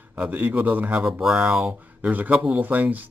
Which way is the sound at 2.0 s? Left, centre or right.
Centre.